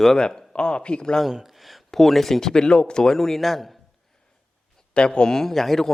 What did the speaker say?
รือว่าแบบอ้อพี่กำลังพูดในสิ่งที่เป็นโลกสวยนู่นนี่นั่น แต่ผมอยากให้ทุกคน